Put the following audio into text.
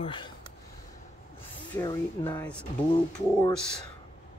Very nice blue Porsche.